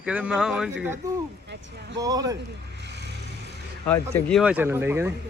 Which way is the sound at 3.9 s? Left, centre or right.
Centre.